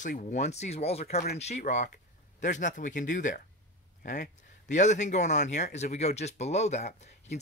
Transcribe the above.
Once these walls are covered in sheetrock, there's nothing we can do there. Okay. The other thing going on here is if we go just below that, you can